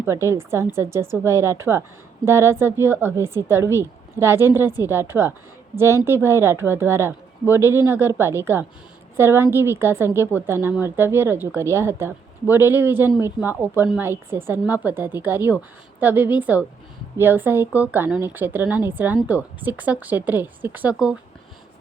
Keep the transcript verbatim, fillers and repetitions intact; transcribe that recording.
પટેલ, સાંસદ જસુભાઈ રાઠવા, ધારાસભ્યો અભયસિંહ તડવી, રાજેન્દ્રસિંહ રાઠવા, જયંતિભાઈ રાઠવા દ્વારા બોડેલી નગરપાલિકા સર્વાંગી વિકાસ અંગે પોતાના મંતવ્ય રજૂ કર્યા હતા. બોડેલી વિઝન મીટમાં ઓપન માઇક સેશનમાં પદાધિકારીઓ, તબીબી વ્યવસાયિકો, કાનૂની ક્ષેત્રના નિષ્ણાંતો, શિક્ષક ક્ષેત્રે શિક્ષકો.